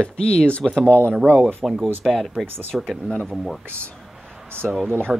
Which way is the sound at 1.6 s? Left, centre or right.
Centre.